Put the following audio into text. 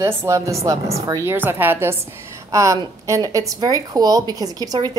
This, love this, love this. For years I've had this. And it's very cool because it keeps everything.